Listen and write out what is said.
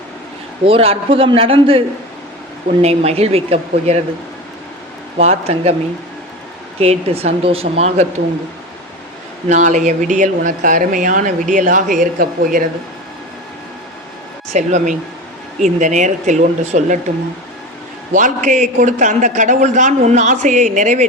ஓர் அற்புதம் நடந்து உன்னை மகிழ்விக்கப் போகிறது. வா தங்கமே, கேட்டு சந்தோஷமாக தூங்கு. நாளைய விடியல் உனக்கு அருமையான விடியலாக இருக்கப் போகிறது. செல்வமே, இந்த நேரத்தில் ஒன்று சொல்லட்டுமா? வாழ்க்கையை கொடுத்த அந்த கடவுள்தான் உன் ஆசையை நிறைவேற்ற.